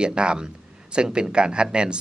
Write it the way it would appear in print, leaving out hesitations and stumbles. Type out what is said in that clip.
ຽດນາມ, ເຊິ່ງເປັນການຮັດແໜ້ນ.